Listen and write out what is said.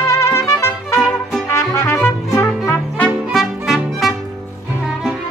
(no speech)